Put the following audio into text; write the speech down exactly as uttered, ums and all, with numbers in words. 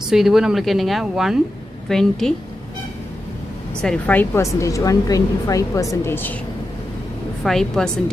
So இதுவும் நம்மளுக்கு என்னங்க one twenty sorry five percentage one twenty five percentage five percentage.